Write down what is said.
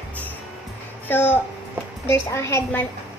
So there's a headman.